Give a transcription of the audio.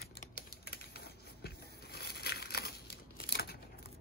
(no speech)